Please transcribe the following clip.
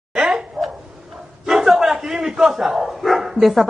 ¿Eh? ¿Quién sos para escribir mis cosas?